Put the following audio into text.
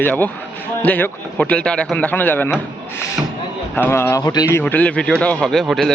যাবো। যাই হোক, হোটেলটা আর এখন দেখানো যাবে না। হোটেলের ভিডিওটাও হবে। হোটেলের।